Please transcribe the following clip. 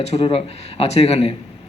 ছোটরা আছে এখানে।